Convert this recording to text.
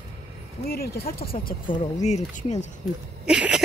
위를 이렇게 살짝살짝 걸어. 위로 치면서. 이렇게.